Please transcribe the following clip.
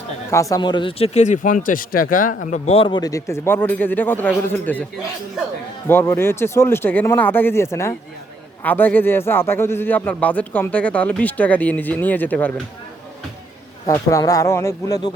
কাঁচামরিচ হচ্ছে কেজি 50 টাকা। আমরা বরবটি দেখতেছি, বরবটির কেজিটা কত টাকা করে চলতেছে? বরবটি হচ্ছে 40 টাকা। এর মানে আধা কেজি আছে না? আধা কেজি আছে। আধা কেজি যদি আপনার বাজেট কম থাকে তাহলে 20 টাকা দিয়ে নিয়ে যেতে পারবেন। তারপর আমরা আরও অনেকগুলো দোকান।